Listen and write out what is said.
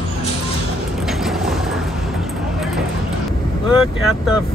Look at the